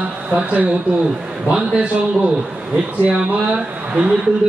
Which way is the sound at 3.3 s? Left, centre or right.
Right.